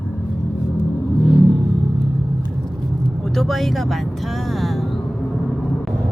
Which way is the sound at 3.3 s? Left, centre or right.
Centre.